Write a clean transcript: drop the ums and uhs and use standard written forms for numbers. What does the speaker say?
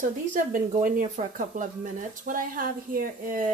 So these have been going here for a couple of minutes. What I have here